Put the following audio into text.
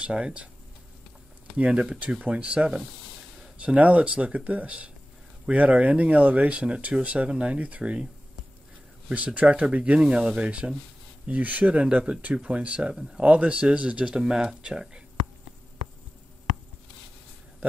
Sides, you end up at 2.7. So now let's look at this. We had our ending elevation at 207.93. We subtract our beginning elevation. You should end up at 2.7. All this is is just a math check.